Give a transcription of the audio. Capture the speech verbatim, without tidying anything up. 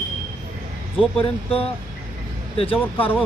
जोपर्यंत त्याच्यावर कारवाई.